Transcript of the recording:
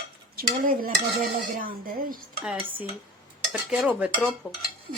Ci voleva la padella grande, hai visto? Eh sì, perché roba è troppo.